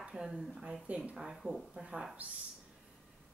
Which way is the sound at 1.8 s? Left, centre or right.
Centre.